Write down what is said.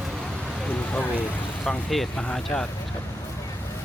บุญพระเวทฟังเทศน์มหาชาติครับ